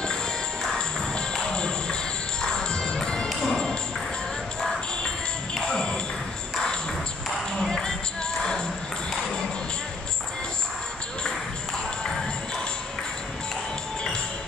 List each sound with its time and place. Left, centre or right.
0.7 s music: centre
7.6 s music: centre